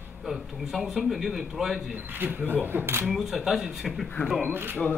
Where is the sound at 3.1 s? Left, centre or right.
Centre.